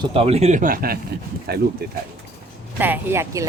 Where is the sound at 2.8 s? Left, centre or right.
Centre.